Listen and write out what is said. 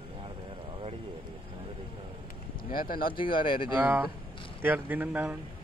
यहाँबाट त यार अगाडि हेरेको जस्तो मात्रै रहेछ। यहाँ त नजिक गएर हेरे चाहिँ हुन्छ। तिहार दिनु नि।